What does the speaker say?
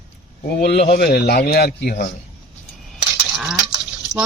ও বললে হবে, লাগলে আর কি হবে। আর।